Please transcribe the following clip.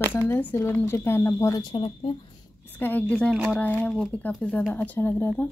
पसंद है। सिल्वर मुझे पहनना बहुत अच्छा लगता है। इसका एक डिज़ाइन और आया है, वो भी काफ़ी ज़्यादा अच्छा लग रहा था।